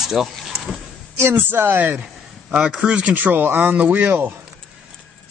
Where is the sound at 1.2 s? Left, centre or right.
Right.